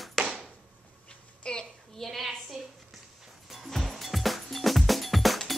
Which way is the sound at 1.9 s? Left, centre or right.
Centre.